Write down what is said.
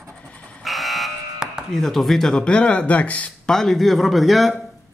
Είδα το Β εδώ πέρα, εντάξει, πάλι 2 ευρώ, παιδιά.